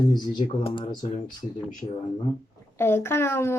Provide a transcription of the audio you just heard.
İzleyecek olanlara söylemek istediğim bir şey var mı? Kanalımı